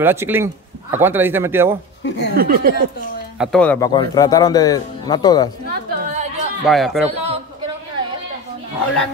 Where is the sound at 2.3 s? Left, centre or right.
Right.